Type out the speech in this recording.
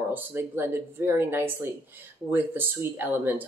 So they blended very nicely with the sweet element.